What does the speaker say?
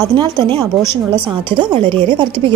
അതിനാൽ തന്നെ അബോർഷനുള്ള സാധ്യത വളരെയേറെ വർദ്ധിപ്പിക്കുന്നു.